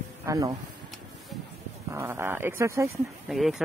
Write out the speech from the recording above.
Ano, exercise na. Nag-exercise.